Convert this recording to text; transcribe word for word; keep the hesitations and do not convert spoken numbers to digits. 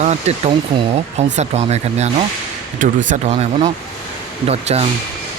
တစ်သုံးခွန်ကိုဖုန်းဆက်သွားမယ်ခင်ဗျာနော်အတူတူဆက်သွားမယ်ပေါ့နော်ဒေါ်ချန်။